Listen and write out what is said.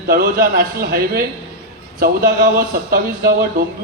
Taloja national highway 14 गावं, 27 गावं, डोंबिवली.